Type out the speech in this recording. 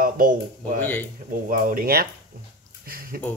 Bù cái gì? Bù vào điện áp. Bù.